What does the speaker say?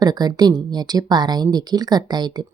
प्रकट दिनी याचे पारायण देखील करता येते.